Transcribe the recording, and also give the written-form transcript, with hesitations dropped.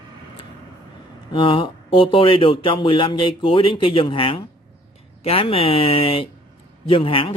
Ô tô đi được trong 15 giây cuối đến khi dừng hẳn. Cái mà dừng hẳn.